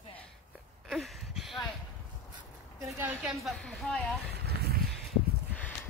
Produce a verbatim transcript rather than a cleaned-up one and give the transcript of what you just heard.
Right, gonna go again, but from higher.